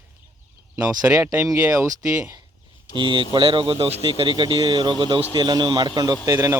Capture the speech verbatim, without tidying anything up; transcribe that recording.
ನಾವು ಸರಿಯಾದ ಟೈಮ್ಗೆ ಔಷಧಿ, ಈ ಕೊಳೆ ರೋಗದ ಔಷಧಿ, ಕರಿಕಡ್ಡಿ ರೋಗದ ಔಷಧಿ ಎಲ್ಲನೂ ಮಾಡ್ಕೊಂಡು ಹೋಗ್ತಾಯಿದ್ರೆ ನಾವು.